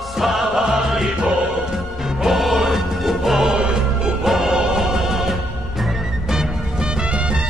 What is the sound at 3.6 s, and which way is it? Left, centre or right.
Music, right.